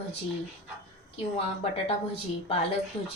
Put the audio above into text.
भजी किंवा बटाटा भजी, पालक भजी.